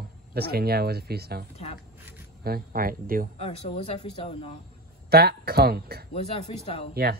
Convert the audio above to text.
Just kidding, yeah, it was a freestyle. Cap. Really? Alright, do. Alright, so was that freestyle or not? Fat Kunk. Was that freestyle? Yeah.